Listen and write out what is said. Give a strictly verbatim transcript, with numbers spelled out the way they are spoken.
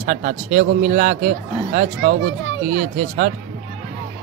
छठा छः गो मिला के है, छः गो किए थे छठ।